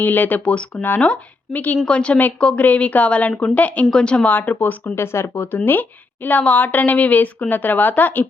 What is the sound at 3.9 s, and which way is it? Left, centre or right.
Speech, centre.